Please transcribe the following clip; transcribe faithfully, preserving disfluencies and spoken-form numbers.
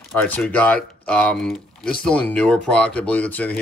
All right, so we got, um, this is the only newer product I believe that's in here.